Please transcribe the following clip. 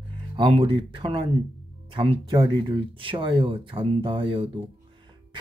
아무리 편한 잠자리를 취하여 잔다 하여도.